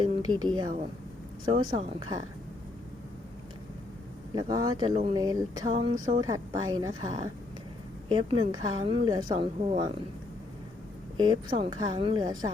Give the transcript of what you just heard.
ดึงทีเดียว โซ่2ค่ะ แล้วก็จะลงในช่องโซ่ถัดไปนะคะ F 1ครั้งเหลือ2ห่วง F 2ครั้งเหลือ